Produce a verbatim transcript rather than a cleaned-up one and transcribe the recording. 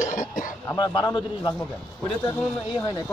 আমরা বানানো জিনিস ভাঙবো কেন? ওইটা তো এখন এই হয় না।